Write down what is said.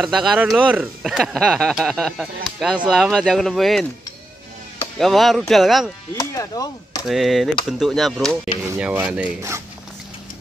Harta karun, Lur. Kang Selamat yang nemuin. Ya mau rudal, Kang. Iya dong. Nih, ini bentuknya, Bro. Ini nyawane.